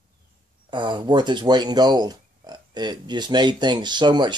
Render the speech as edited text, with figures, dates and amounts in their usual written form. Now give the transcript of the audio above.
worth its weight in gold. It just made things so much